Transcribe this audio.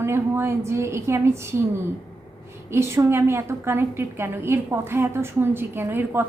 মনে হয় যে একে আমি চিনি, এর সঙ্গে আমি এত কানেক্টেড কেন, এর কথা এত শুনছি কেন, এর কথা।